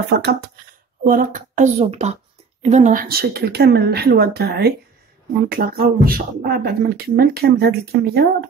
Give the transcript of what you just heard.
فقط ورق الزبدة. إذا راح نشكل كامل الحلوة تاعي ونتلاقاو ان شاء الله بعد ما نكمل كامل هذه الكمية.